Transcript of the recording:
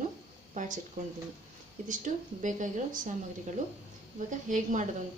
Parts ಇಟ್ಕೊಂಡಿದ್ದೀನಿ. ಇದಿಷ್ಟು ಬೇಕಾಗಿರೋ ಸಾಮಗ್ರಿಗಳು. ಇವಾಗ ಹೇಗೆ ಮಾಡೋದು ಅಂತ.